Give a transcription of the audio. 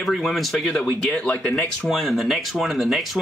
Every women's figure that we get, like the next one and the next one and the next one.